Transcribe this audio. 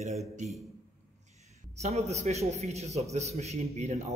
Some of the special features of this machine being an